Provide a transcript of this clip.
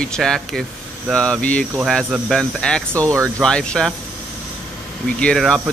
We check if the vehicle has a bent axle or drive shaft. We get it up.